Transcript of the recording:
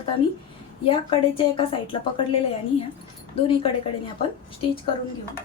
आता मी या कडेच्या एका साईडला पकडलेलं आहे आणि या दोन्ही कडेकडेने आपण स्टिच करून घेऊ.